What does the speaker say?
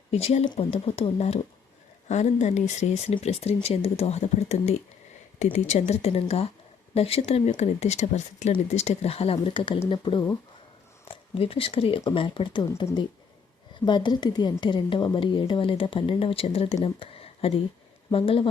విజయాలు పొందబోతూ ఉన్నారు. ఆనందాన్ని, శ్రేయస్సుని ప్రసరించేందుకు దోహదపడుతుంది. తిథి చంద్రదినంగా నక్షత్రం యొక్క నిర్దిష్ట పరిస్థితుల్లో నిర్దిష్ట గ్రహాల అమరిక కలిగినప్పుడు ద్విపుష్కర యోగం ఏర్పడుతూ ఉంటుంది. భద్రతిథి అంటే రెండవ మరియు ఏడవ లేదా 12వ చంద్రదినం. అది మంగళవారం.